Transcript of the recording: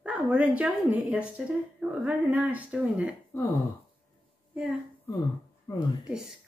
Well, we're enjoying it yesterday. It was very nice doing it. Oh. Yeah. Oh, right.